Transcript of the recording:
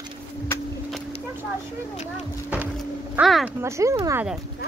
Машину надо. А, машину надо?